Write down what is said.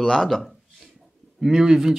Lado, ó. 1020.